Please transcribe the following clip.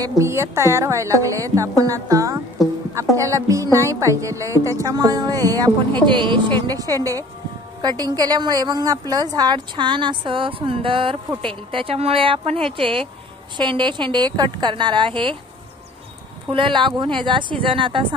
बिया तयार व्हायला लागलेत. आपण आता आपल्याला बी नाही पाहिजे, त्याच्यामुळे आपण हे जे शेंडे शेंडे कटिंग केल्यामुळे मग आपलं झाड छान असं सुंदर फुटेल. त्याच्यामुळे आपण ह्याचे शेंडे शेंडे कट करणार आहे. फुलं लागून ह्याचा सीझन आता.